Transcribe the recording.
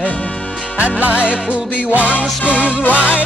And life will be one smooth ride.